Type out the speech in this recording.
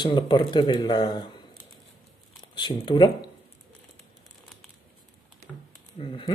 En la parte de la cintura.